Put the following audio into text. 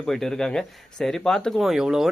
போயிட்டு இருக்காங்க. சரி பார்த்துக்குவோம், எவ்வளவோ.